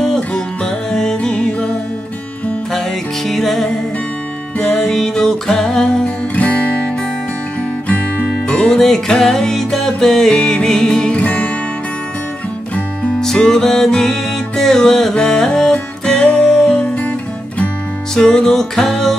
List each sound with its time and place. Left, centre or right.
0.0 s music: centre
3.3 s music: centre
6.3 s music: left
8.5 s music: centre
11.1 s music: left
13.2 s music: centre
18.1 s music: centre